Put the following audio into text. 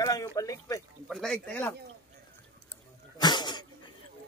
Lang yung panlig, pre. Yung panlaig, teka lang.